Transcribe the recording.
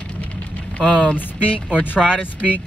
speak or try to speak.